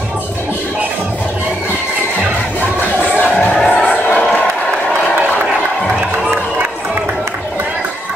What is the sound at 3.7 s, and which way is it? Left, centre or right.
Music, left.